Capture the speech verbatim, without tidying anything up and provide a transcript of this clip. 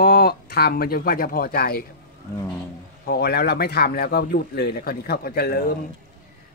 ก็ทำมันจนกว่าจะพอใจ อืม พอแล้วเราไม่ทำแล้วก็หยุดเลยแล้วคราวนี้เขาก็จะเริ่ม